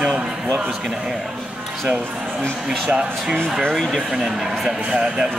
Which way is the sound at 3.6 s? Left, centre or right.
Centre.